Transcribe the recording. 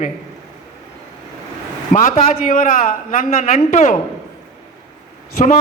ಮಾತಾಜಿಯವರ ನನ್ನ ನಂಟು ಸುಮಾರು.